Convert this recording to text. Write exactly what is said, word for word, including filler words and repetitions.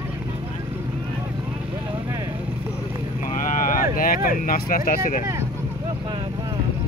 মারা দেখ কেমন নাচতে নাচতে আসছে দেখ।